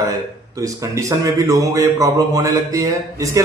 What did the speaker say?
है, तो इस कंडीशन में भी लोगों को ये प्रॉब्लम होने लगती है। इसके